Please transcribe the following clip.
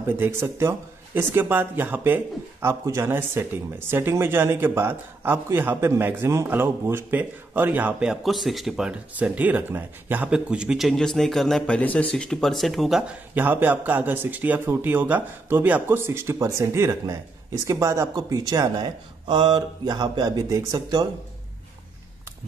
पे देख सकते हो। इसके बाद यहाँ पे आपको जाना है सेटिंग में। सेटिंग में जाने के बाद आपको यहाँ पे maximum allow boost पे और यहाँ पे आपको 60% ही रखना है। यहाँ पे कुछ भी चेंजेस नहीं करना है, पहले से 60% होगा। यहाँ पे आपका अगर 60 या 40 होगा तो भी आपको 60% ही रखना है। इसके बाद आपको पीछे आना है और यहाँ पे अभी देख सकते हो।